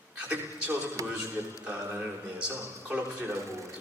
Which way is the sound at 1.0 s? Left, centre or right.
Right.